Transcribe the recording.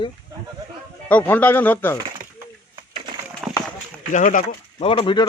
ও ফোনটা একজন ধরতে হবে। দেখো, ডাকো বাবাটা, ভিডিও।